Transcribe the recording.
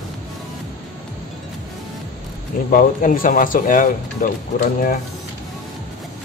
Ini baut kan bisa masuk ya, udah ukurannya.